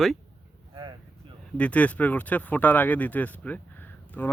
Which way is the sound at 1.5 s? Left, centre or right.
Centre.